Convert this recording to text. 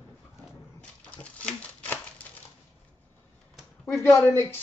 We've got an